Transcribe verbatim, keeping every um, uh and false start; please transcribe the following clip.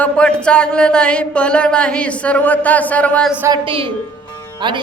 कपट चांगलं नाही, भलं नाही, सर्वथा सर्वांसाठी. आणि.